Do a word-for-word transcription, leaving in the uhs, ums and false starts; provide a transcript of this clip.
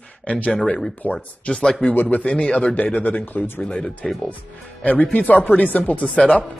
and generate reports, just like we would with any other data that includes related tables. And repeats are pretty simple to set up.